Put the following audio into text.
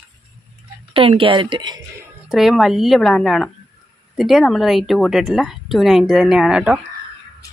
10 carrot. ഇത്രയും വലിയ പ്ലാന്റാണ്. ഇതിന്റെ നമ്മൾ റേറ്റ് കൂട്ടിയിട്ടില്ല, 290 തന്നെയാണ് കേട്ടോ.